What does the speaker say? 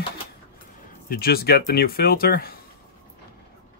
You just get the new filter.